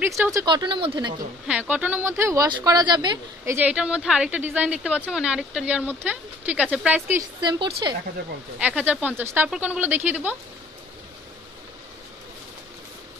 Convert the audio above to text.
ফেব্রিক্সটা হচ্ছে কটনের মধ্যে নাকি? হ্যাঁ, কটনের মধ্যে ওয়াশ করা যাবে। এই যে এটার মধ্যে আরেকটা ডিজাইন দেখতে পাচ্ছেন, মানে আরেকটা লেয়ার মধ্যে। ঠিক আছে, প্রাইস কি সেম পড়ছে? 1050। 1050। তারপর কোনগুলো দেখিয়ে দেবো?